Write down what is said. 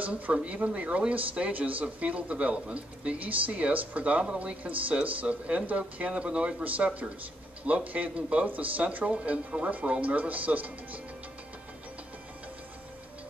From even the earliest stages of fetal development, the ECS predominantly consists of endocannabinoid receptors located in both the central and peripheral nervous systems.